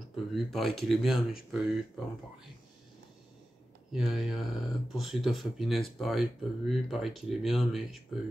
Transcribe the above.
J'ai pas vu, pareil qu'il est bien, mais j'ai pas vu, je peux pas en parler. Il y a Pursuit of Happiness, pareil, j'ai pas vu, pareil qu'il est bien, mais j'ai pas vu.